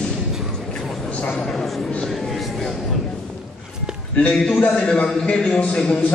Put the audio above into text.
Lectura del Evangelio según